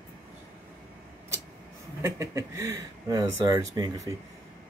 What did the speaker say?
Oh, sorry, just being goofy.